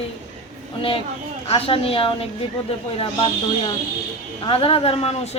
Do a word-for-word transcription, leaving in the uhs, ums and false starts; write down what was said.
অনেক আশা নিয়া, অনেক বিপদে পড়া বাধ্য হইয়া হাজার হাজার মানুষ।